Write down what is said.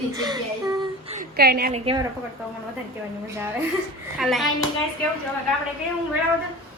કઈ નહીં, આલે કેમેરો પકડતો મને વધારે કહેવાની મજા આવે. કાંઈ નહીં ગાઈસ, કેવું છે હવે ગામડે કેવું વેળાવદર.